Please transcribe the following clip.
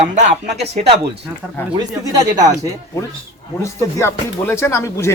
আমরা আপনাকে সেটা বলছি, পরিস্থিতিটা যেটা আছে। পরিস্থিতি আপনি বলেছেন, আমি বুঝে।